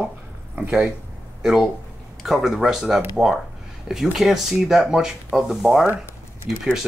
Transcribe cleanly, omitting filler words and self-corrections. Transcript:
Okay, it'll cover the rest of that bar. If you can't see that much of the bar, you pierce it.